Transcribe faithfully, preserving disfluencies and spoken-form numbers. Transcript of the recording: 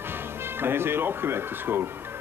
Hij is heel opgewekt, de school.